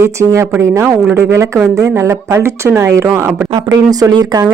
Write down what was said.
தேய்ச்சிங்க அப்படின்னா உங்களுடைய விளக்கு வந்து நல்லா பளிச்சுன்னு ஆயிரும் அப்படின்னு சொல்லியிருக்காங்க.